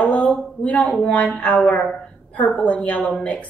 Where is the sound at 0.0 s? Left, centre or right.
Centre.